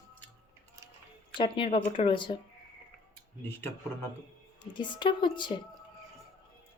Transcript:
চাটনি আর পাঁপড়টা রয়েছে। ডিস্টার্ব করো না তো। ডিস্টার্ব হচ্ছে।